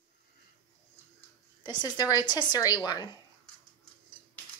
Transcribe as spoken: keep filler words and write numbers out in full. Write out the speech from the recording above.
This is the rotisserie one.